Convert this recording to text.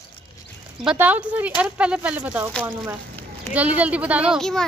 बताओ तो सही। अरे पहले पहले बताओ कौन हूँ मैं, जल्दी जल्दी बता दो।